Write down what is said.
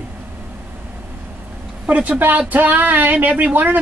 But it's about time every one of